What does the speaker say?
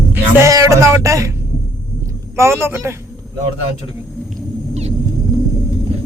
എവിടെ നോക്കട്ടെ, മുഖം നോക്കട്ടെ. അവിടെ കാണിച്ചു കൊടുക്കും.